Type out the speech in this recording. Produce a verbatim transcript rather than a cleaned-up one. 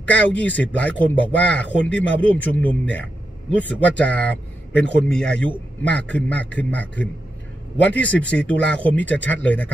เก้า ยี่สิบ หลายคนบอกว่าคนที่มาร่วมชุมนุมเนี่ยรู้สึกว่าจะเป็นคนมีอายุมากขึ้นมากขึ้นมากขึ้น วันที่ สิบสี่ ตุลาคมนี้จะชัดเลยนะครับ